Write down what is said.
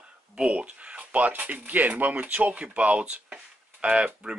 board. But again, when we talk about